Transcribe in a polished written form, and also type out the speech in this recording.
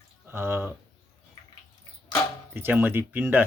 त्याच्यामध्ये पिंड.